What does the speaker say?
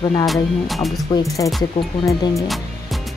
बना रही हूँ। अब इसको एक साइड से कुक होने देंगे।